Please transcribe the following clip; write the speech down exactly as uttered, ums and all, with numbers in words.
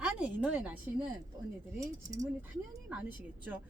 안에 이너의 나시는 또 언니들이 질문이 당연히 많으시겠죠.